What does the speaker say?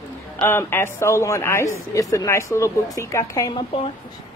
At Soul on Ice. It's a nice little boutique I came up on.